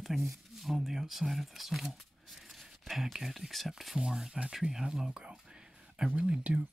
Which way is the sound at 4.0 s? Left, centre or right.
Centre.